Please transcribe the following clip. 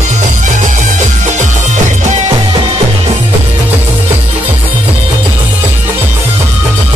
(no speech)